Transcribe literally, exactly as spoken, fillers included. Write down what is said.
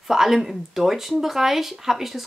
Vor allem im deutschen Bereich habe ich das